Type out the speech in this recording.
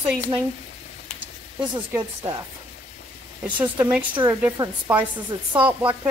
Seasoning. This is good stuff. It's just a mixture of different spices. It's salt, black pepper.